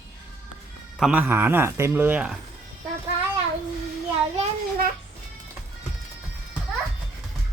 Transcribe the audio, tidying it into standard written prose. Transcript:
ทำอาหารอ่ะ เต็มเลยอ่ะ ป๊าป๊าอยากเล่นไหม